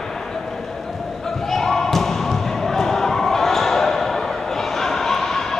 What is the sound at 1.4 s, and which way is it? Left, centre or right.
Basketball bounce, centre.